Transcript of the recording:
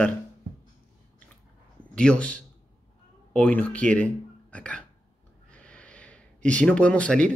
Dios hoy nos quiere acá. Y si no podemos salir,